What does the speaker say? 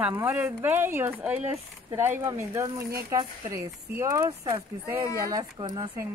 Amores bellos, hoy les traigo a mis dos muñecas preciosas que ustedes ya las conocen.